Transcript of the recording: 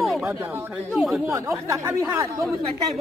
Madam, can you? She's the one. Officer, carry her. Don't waste my time.